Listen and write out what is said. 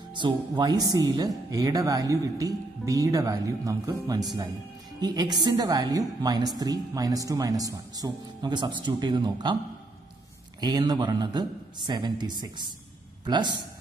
So Y സിയിൽ എയുടെ value കിട്ടി, ബിയുടെ വാല്യൂ നമുക്ക് മനസ്സിലായി. ഈ എക്സിന്റെ value -3, -2, -1. So നമുക്ക് സബ്സ്റ്റിറ്റ്യൂട്ട് ചെയ്ത് നോക്കാം. എ എന്ന് പറയുന്നത് 76 പ്ലസ്.